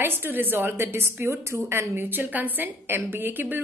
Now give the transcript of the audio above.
To resolve the dispute through an mutual consent, amicable.